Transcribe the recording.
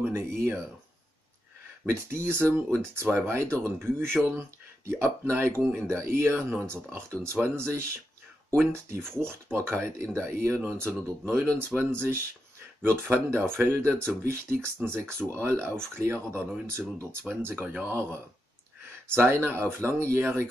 Ehe. Mit diesem und zwei weiteren Büchern, Die Abneigung in der Ehe 1928 und Die Fruchtbarkeit in der Ehe 1929, wird van der Velde zum wichtigsten Sexualaufklärer der 1920er Jahre. Seine auf langjährige